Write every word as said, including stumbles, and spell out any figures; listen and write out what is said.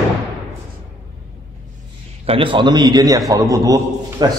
感觉好那么一点点，好的不多。再。